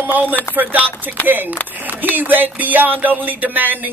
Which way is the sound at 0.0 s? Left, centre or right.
Right.